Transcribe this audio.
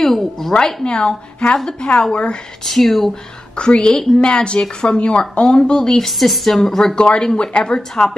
You right now have the power to create magic from your own belief system regarding whatever topic.